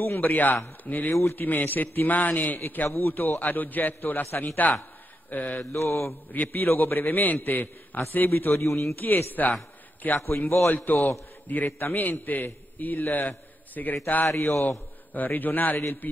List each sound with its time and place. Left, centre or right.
0.0 s a man's voice: left
5.3 s mantra: left
5.8 s a man's voice: left
6.3 s a man's voice: left
8.5 s a man's voice: left
8.9 s a man's voice: left
10.4 s a man's voice: left
10.7 s a man's voice: left